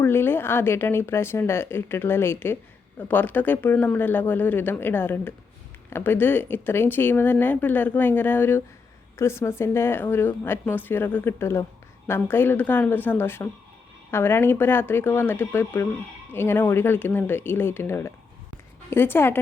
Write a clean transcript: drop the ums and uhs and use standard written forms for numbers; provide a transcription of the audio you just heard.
ഉള്ളിൽ ആദ്യമായിട്ടാണ് ഈ പ്രാവശ്യം ഇട്ടിട്ടുള്ള ലൈറ്റ്. പുറത്തൊക്കെ എപ്പോഴും നമ്മളെല്ലാ കൊല്ലവും ഒരുവിധം ഇടാറുണ്ട്. അപ്പോൾ ഇത് ഇത്രയും ചെയ്യുമ്പോൾ തന്നെ പിള്ളേർക്ക് ഭയങ്കര ഒരു ക്രിസ്മസിന്റെ ഒരു അറ്റ്മോസ്ഫിയറൊക്കെ കിട്ടുമല്ലോ. നമുക്കതിലിത് കാണുമ്പോൾ ഒരു സന്തോഷം. അവരാണെങ്കിൽ ഇപ്പോൾ രാത്രിയൊക്കെ വന്നിട്ട് ഇപ്പോൾ എപ്പോഴും ഇങ്ങനെ ഓടി കളിക്കുന്നുണ്ട് ഈ ലൈറ്റിന്റെ അവിടെ. ഇത് ചേട്ടൻ.